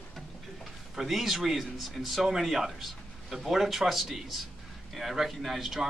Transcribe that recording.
For these reasons, and so many others, the Board of Trustees, and I recognize John